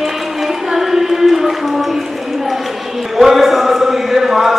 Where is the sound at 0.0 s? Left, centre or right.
Centre.